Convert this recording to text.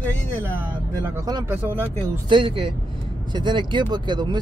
De ahí de la cajuela empezó a hablar que usted que se tiene que ir porque.